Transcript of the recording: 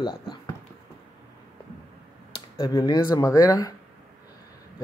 El violín es de madera.